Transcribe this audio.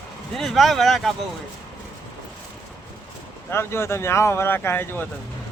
દિનેશભાઈ, વરાકા બહુ છે. આમ જુઓ તમે, આવા વરાકા હે, જુઓ તમે.